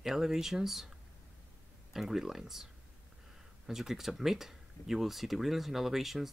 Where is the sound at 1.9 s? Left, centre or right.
Centre.